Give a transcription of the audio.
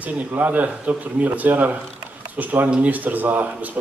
Predsednik vlade, dr. Miro Cerar, spoštovani minister za gospodarstvo.